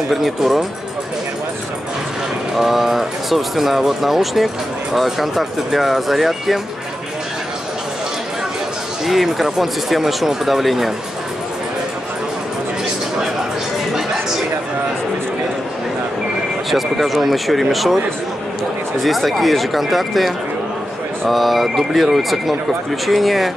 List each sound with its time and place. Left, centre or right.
0.1 s speech: centre
2.5 s speech: centre
9.0 s speech: centre
16.7 s speech: centre
19.0 s speech: centre